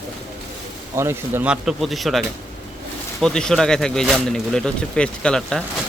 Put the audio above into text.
অনেক সুন্দর, মাত্র 2500 টাকায়, 2500 টাকায় থাকবে এই জামদানিগুলো। এটা হচ্ছে পেস্ট কালারটা।